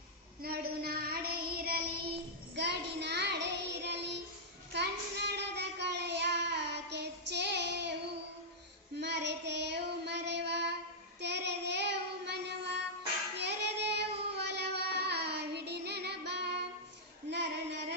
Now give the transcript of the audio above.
ನಡುನಾಡೆ ಇರಲಿ ಗಡಿನಾಡೆ ಇರಲಿ, ಕನ್ನಡದ ಕಳೆಯ ಕೆಚ್ಚೇವು. ಮರೆತೇವು ಮರೆವ, ತೆರೆದೇವು ಮನವ, ಎರೆದೇವು ಒಲವ ಹಿಡಿ ನೆನಬ ನರ ನರ.